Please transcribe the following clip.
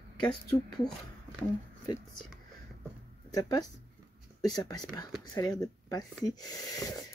Casse tout pour... En fait, ça passe? Et ça passe pas. Ça a l'air de passer.